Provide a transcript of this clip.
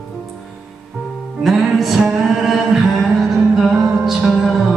날 사랑하는 것처럼.